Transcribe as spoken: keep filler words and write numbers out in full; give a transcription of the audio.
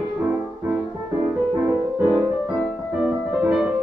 (no speech)